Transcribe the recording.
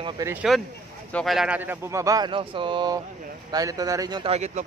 Operation. So kailangan natin na bumaba, no? So dahil ito na rin yung target.